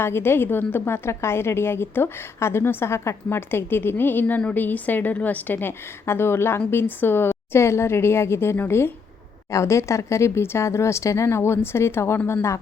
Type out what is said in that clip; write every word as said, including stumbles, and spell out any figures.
ಆಗಿದೆ. ಇದೊಂದು ಮಾತ್ರ ಕಾಯಿ ರೆಡಿಯಾಗಿತ್ತು, ಅದನ್ನು ಸಹ ಕಟ್ ಮಾಡಿ ತೆಗೆದಿದ್ದೀನಿ. ಇನ್ನು ನೋಡಿ, ಈ ಸೈಡಲ್ಲೂ ಅಷ್ಟೇ, ಅದು ಲಾಂಗ್ ಬೀನ್ಸು ಬೀಜ ಎಲ್ಲ ರೆಡಿಯಾಗಿದೆ ನೋಡಿ. ಯಾವುದೇ ತರಕಾರಿ ಬೀಜ ಆದರೂ ಅಷ್ಟೇ, ನಾವು ಒಂದು ಸರಿ ತೊಗೊಂಡು ಬಂದು.